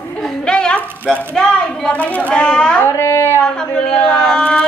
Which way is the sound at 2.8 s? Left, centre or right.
Left.